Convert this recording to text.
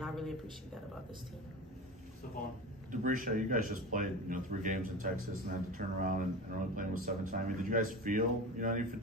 I really appreciate that about this team. Stefan. Debreasha, you guys just played, 3 games in Texas and had to turn around and only playing with 7 tonight. I mean, did you guys feel, any